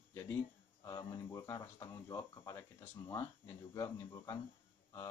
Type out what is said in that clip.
Jadi menimbulkan rasa tanggung jawab kepada kita semua dan juga menimbulkan